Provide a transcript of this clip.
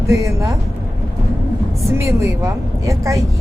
Людина смілива, яка